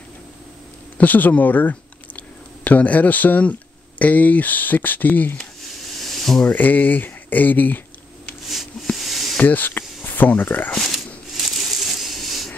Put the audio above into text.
This is a motor to an Edison A60 or A80 disc phonograph.